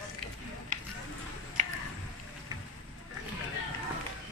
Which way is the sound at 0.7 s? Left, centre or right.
Right.